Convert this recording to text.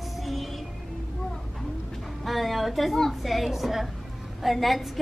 See. I don't know, it doesn't say so. But let's go.